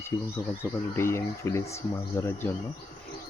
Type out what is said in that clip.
এবং সকাল সকাল উঠেই আমি চলে এসেছি মাছ ধরার জন্য।